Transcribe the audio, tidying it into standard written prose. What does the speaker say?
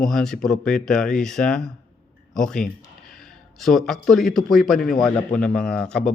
Si Propeta Isa. Okay. So actually ito po ay paniniwala po ng mga kababayan.